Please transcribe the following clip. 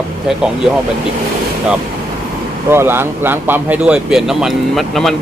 ใช้ของยี่ห้อเบนดิกครับ ก็ล้างปั๊มให้ด้วยเปลี่ยนน้ำมัน